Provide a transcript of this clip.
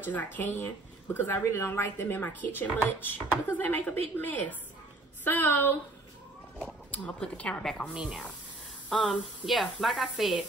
As I can, because I really don't like them in my kitchen much because they make a big mess. So I'm gonna put the camera back on me now. Yeah, like I said,